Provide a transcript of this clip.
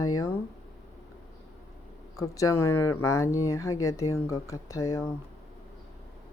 걱정을 많이 하게 된 것 같아요.